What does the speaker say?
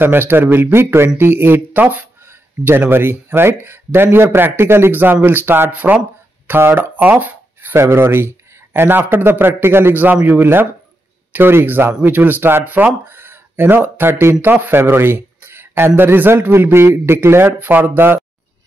Semester will be 28th of January, right? Then your practical exam will start from 3rd of February, and after the practical exam you will have theory exam, which will start from 13th of February, and the result will be declared for the